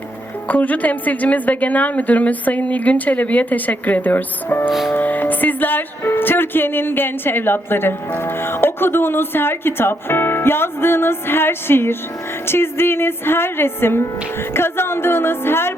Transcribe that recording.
Kurucu temsilcimiz ve genel müdürümüz Sayın Nilgün Çelebi'ye teşekkür ediyoruz. Sizler Türkiye'nin genç evlatları. Okuduğunuz her kitap, yazdığınız her şiir, çizdiğiniz her resim, kazandığınız her